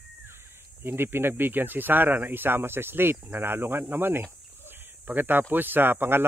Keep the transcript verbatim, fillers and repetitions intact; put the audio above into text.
Hindi pinagbigyan si Sara na isama sa slate. Nanalo nga naman eh. Pagkatapos sa pangalawa,